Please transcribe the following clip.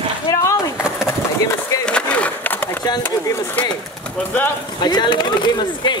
Hit an ollie. I game of skate with you. I challenge you to game of skate. What's that? I challenge you to game of skate.